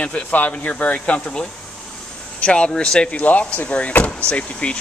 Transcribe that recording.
Can fit 5 in here very comfortably. Child rear safety locks, a very important safety feature.